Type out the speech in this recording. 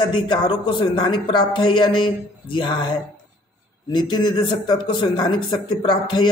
अधिकारों को संवैधानिक प्राप्त है या नहीं? जी हाँ है। नीति निर्देशक तत्व को संवैधानिक शक्ति प्राप्त है।